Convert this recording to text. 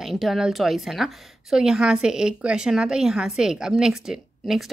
Internal choice है ना। सो यहाँ से एक क्वेश्चन आता है, यहाँ से एक। अब नेक्स्ट।